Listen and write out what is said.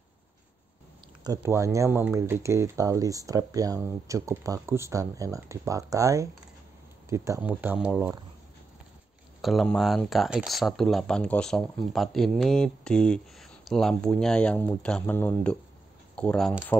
Keduanya memiliki tali strap yang cukup bagus dan enak dipakai, tidak mudah molor. Kelemahan KX1804 ini di lampunya yang mudah menunduk, kurang firm.